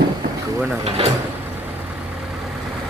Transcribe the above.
Qué buena.